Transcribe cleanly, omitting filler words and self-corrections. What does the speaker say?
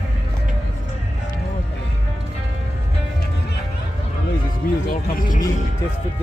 Always his wheels all come to me. Just fit.